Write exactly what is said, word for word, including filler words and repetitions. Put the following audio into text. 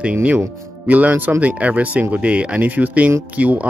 New. We learn something every single day, and if you think you